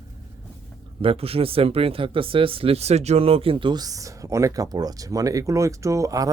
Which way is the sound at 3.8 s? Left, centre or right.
Right.